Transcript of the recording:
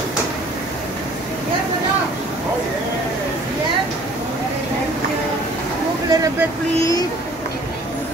Yes or no? Oh, yes. Yes? Thank you. Move a little bit, please.